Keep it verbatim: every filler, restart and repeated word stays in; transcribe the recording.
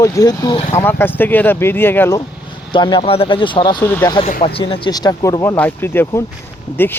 যেহেতু আমার কাছ থেকে এরা বেরিয়ে গেল, তো আমি আপনাদের কাছে সরাসরি দেখাতে পারছি না, চেষ্টা করব লাইভটি দেখুন, দেখি।